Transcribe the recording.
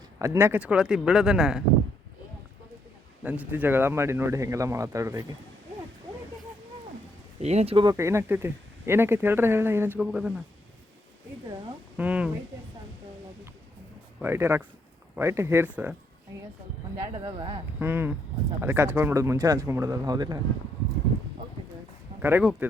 ಅದನ್ಯಾಕೆ ಹಚ್ಕೊಳತಿ? ಬಿಡದನ. ನನ್ನ ಜೊತೆ ಜಗಳ ಮಾಡಿ ನೋಡಿ ಹೆಂಗೆಲ್ಲ ಮಾಡತ್ತಾಳ್ರಿ ಈಗ. ಏನು ಹಚ್ಕೋಬೇಕು? ಏನಾಗ್ತೈತಿ? ಏನಾಕೈತಿ ಹೇಳ್ರೆ, ಹೇಳ, ಏನು ಹಚ್ಕೋಬೇಕು ಅದನ್ನು? ಇದು. White hair, white hairs. ಸ್ವಲ್ಪ ಒಂದ್ ಎರಡು ಅದಾವ. ಅದಕ್ಕೆ ಹಚ್ಕೊಂಡ್ಬಿಡೋದು, ಮುಂಚೆ ಹಚ್ಕೊಂಡ್ಬಿಡೋದು, ಹೌದಿಲ್ಲ? ಕರೆಗೆ ಹೋಗ್ತೈತಿ.